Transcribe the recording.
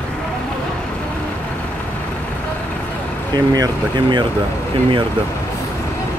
Che merda, che merda, che merda.